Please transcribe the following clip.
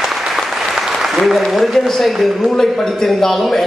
நீங்கள் original side ரூலை படித்திருந்தாலும்.